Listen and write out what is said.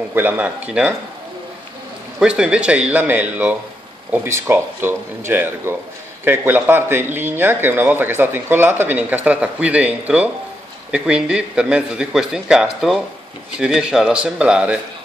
Con quella macchina. Questo invece è il lamello o biscotto in gergo, che è quella parte in lignea che una volta che è stata incollata viene incastrata qui dentro e quindi per mezzo di questo incastro si riesce ad assemblare.